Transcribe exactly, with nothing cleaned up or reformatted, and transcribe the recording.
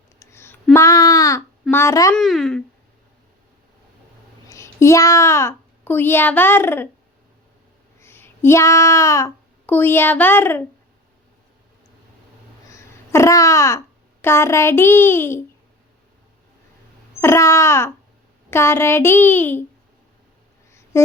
மா மரம். யா குயவர். யா குயவர். ரா கரடி. ரா கரடி.